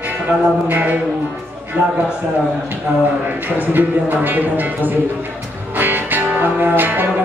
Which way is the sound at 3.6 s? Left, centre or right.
Right.